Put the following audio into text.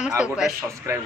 ଆଉ ଗୋଟେ ସବସ୍କ୍ରାଇବ।